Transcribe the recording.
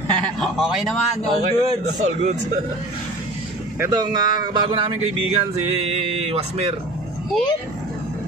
Okay naman, all good. All good. Ito ang bago namin kaibigan, si Wasmer. Yes.